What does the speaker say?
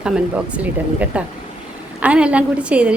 Comment ബോക്സിൽ ഇടണം കേട്ടോ. അങ്ങനെ എല്ലാം കൂടി ചെയ്തതിന്.